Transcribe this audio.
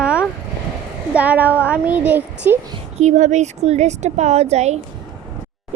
দাঁড়াও, আমি দেখছি কিভাবে স্কুল ড্রেসটা পাওয়া যায়।